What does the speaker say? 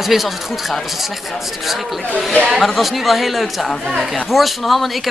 Tenminste, als het goed gaat. Als het slecht gaat, is het natuurlijk verschrikkelijk. Maar dat was nu wel heel leuk daaraan, vond ik. Ja. Boris van Ham en ik.